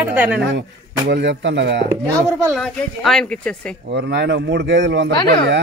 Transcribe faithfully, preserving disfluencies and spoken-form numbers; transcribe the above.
నువ్వు వాళ్ళు చెప్తున్నావా? ఆయనకి ఇచ్చేసి. ఓరు నాయన, మూడు కేజీలు వంద రూపాయలు.